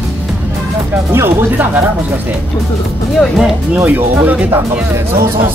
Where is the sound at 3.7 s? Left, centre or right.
Right.